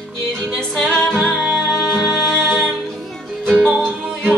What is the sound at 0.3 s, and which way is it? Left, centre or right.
Music, centre.